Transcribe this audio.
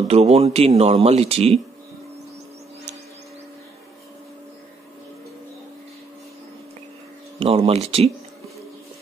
দ্রবণটির normality.